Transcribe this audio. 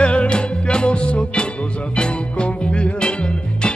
Que a nosotros nos hacen confiar.